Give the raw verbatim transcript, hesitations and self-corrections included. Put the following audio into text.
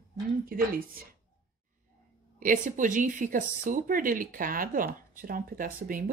Hum, que delícia. Esse pudim fica super delicado, ó. Tirar um pedaço bem bonito.